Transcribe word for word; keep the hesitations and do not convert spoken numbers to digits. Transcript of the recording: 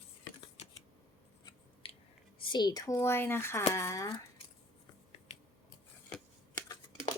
สี่ถ้วยนะคะ